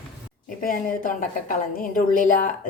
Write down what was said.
ഇപ്പം ഞാനിത് തൊണ്ടൊക്കെ കളഞ്ഞ് ഇതിന്റെ ഉള്ളിലാ.